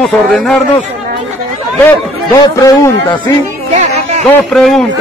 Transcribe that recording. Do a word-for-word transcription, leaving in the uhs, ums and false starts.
Vamos a ordenarnos. Dos, dos preguntas, ¿sí? Dos preguntas.